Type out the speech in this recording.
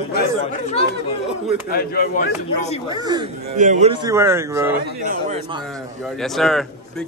I enjoy watching you all play. Yeah, what is he wearing, bro? Yes, sir.